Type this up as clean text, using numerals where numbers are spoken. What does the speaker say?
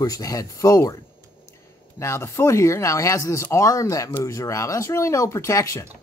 Push the head forward. Now the foot here, now it has this arm that moves around. That's really no protection.